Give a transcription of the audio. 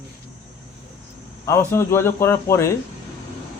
আমার সঙ্গে যোগাযোগ করার পরে।